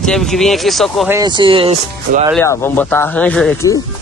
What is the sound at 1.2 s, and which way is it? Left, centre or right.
Speech, centre.